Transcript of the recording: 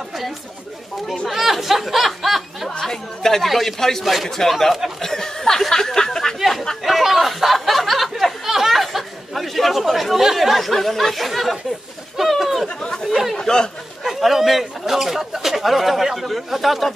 Dad, you got your pacemaker turned up. Ah, mais c'est pas je vais y aller, moi je vais y aller. Alors, mais, alors, attends, attends, attends.